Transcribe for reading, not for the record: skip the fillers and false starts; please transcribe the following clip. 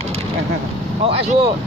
Mau es, Bu?